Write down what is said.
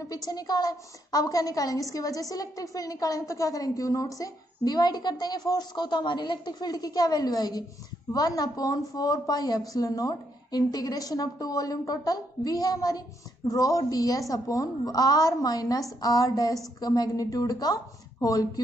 पीछे निकाला है। अब क्या निकालेंगे, इसकी वजह से इलेक्ट्रिक फील्ड निकालेंगे, तो क्या करेंगे, क्यू नोट से डिवाइड कर देंगे फोर्स को, तो हमारी इलेक्ट्रिक फील्ड की क्या वैल्यू आएगी, 1/4 pi epsilon naught integration up to volume total V है हमारी, rho ds upon r minus r dash का मैग्नीट्यूड का होल।